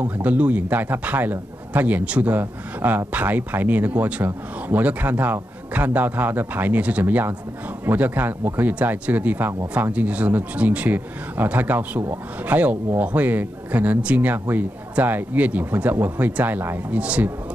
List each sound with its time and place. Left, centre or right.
0.0 s a man's voice: right